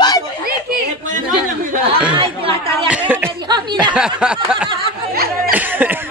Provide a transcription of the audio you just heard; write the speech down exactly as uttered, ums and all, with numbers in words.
Ay, hasta diarrea le dio, mira.